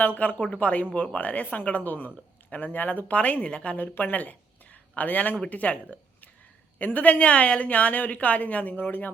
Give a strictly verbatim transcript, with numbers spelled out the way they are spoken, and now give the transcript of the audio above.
ആൾക്കാർ കൊണ്ട് പറയുമ്പോൾ വളരെ സങ്കടം തോന്നുന്നുണ്ട്. കാരണം ഞാനത് പറയുന്നില്ല, കാരണം ഒരു പെണ്ണല്ലേ, അത് ഞാനങ്ങ് വിട്ടിട്ടാണുള്ളത്. എന്ത് തന്നെ ആയാലും ഞാൻ ഒരു കാര്യം ഞാൻ നിങ്ങളോട് ഞാൻ.